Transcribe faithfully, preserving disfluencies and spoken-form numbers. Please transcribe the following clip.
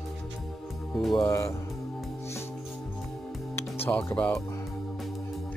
who uh, talk about.